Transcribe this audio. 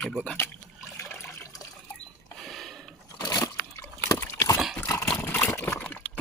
हे बघा.